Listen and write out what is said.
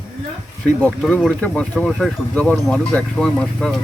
সেই বক্তব্যে বলেছে মাস্টারমশাই শ্রদ্ধাবান মানুষ, একসময় মাস্টার।